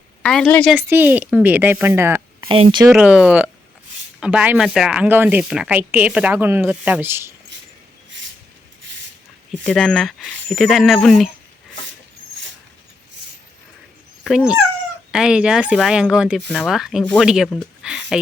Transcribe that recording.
ಆರ್ಲ ಜಾಸ್ತಿ ಇಂಬಿ ದಾಯೆ ಪಂಡ ಒಂಚೂರು ಬಾಯಿ ಮಾತ್ರ ಅಂಗ ಒಂದು ಇಪ್ಪುನ ಕೈಕ್ ಏಪ ತಾಗುಂಡು ಗೊತ್ತಾಪುಜಿ. ಇತ್ತೆ ದನ್ನ ಬುನ್ನಿ ಕುഞ്ഞಿ ಆಯೆ ಜಾಸ್ತಿ ಬಾಯಿ ಅಂಗ ಒಂದು ಇಪ್ಪುನವ ಹಿಂಗೆ ಪೋಡಿಗೆ ಆಪುಂಡು.